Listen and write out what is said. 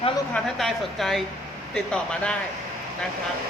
ถ้าลูกค้าท่านใดสนใจติดต่อมาได้นะครับ